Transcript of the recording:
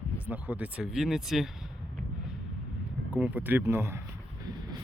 Знаходиться в Вінниці. Кому потрібно.